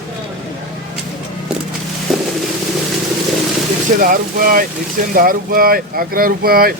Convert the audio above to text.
110 रुपये, 110 रुपये, 11 रुपये.